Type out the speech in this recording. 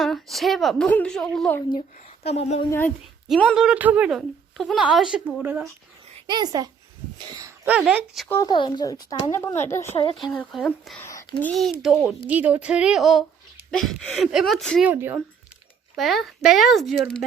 Şey var, bulmuş Allah oynuyor. Tamam oynuyor hadi. İman doğru topuyla oynuyor. Topuna aşık bu arada. Neyse. Böyle çikolatalarımız var 3 tane. Bunları da şöyle kenara koyalım. Dido, Dido, Trio. Ben buna trio diyorum. Beyaz diyorum ben.